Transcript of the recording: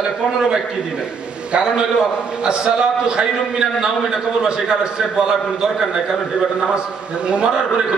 15 বাক্য দিবেন। কারণ হলো আসসালাতু খায়রুম মিনান নাওম, এটা কবরবাসী কাছে বলার কোনো দরকার নাই, কারণ এবার নামাজ মরার পরে।